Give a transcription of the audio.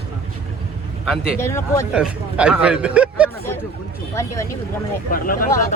అంతే. అయిపోయింది. వంటివన్నీ విగ్రహములే.